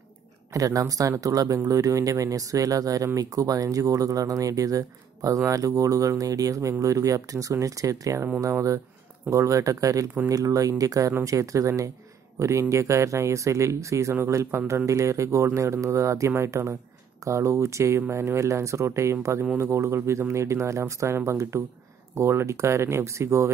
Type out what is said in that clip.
രണ്ടാം സ്ഥാനത്തുള്ള ബംഗളൂരുവിന്റെ വെനസ്വേല താരം മിക്കു 15 ഗോളുകളാണ് നേടിയത്. 14 ഗോളുകൾ നേടിയ ബംഗളൂരു ക്യാപ്റ്റൻ സുനിൽ ഛേത്രിയാണ് മൂന്നാമത്. ഗോൾ വേട്ടക്കാരിൽ മുന്നിലുള്ള ഇന്ത്യക്കാരനും ഛേത്രി തന്നെ. ഒരു ഇന്ത്യക്കാരൻ ISLൽ സീസണുകളിൽ 12-ലേറെ ഗോൾ നേടുന്നത് ആദ്യമായിട്ടാണ്. കാളു ഉച്ചെയും മാനുവൽ ലാൻസറോട്ടെയും 13 ഗോളുകൾ വീതം നേടി നാലാം സ്ഥാനം പങ്കിട്ടു. ഗോളടിക്കാരൻ FC Goa.